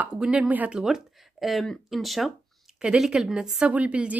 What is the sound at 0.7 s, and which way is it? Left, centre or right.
Speech, centre.